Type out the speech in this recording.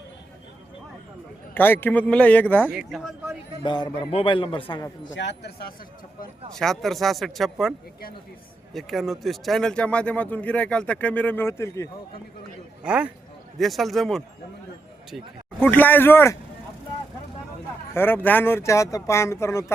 काय किंमत मला? 1.10. बरं बरं, मोबाईल नंबर सांगा तुमचा. 766656. 766656. 9130. 9130. चॅनलच्या माध्यमातून गिरायकाल तर कमी रमी होतील की? हो, कमी करून देऊ. हा, देसाल जमून. ठीक आहे. कुठला आहे जोड? खरब धानवरच्या. आता पहा मित्रांनो.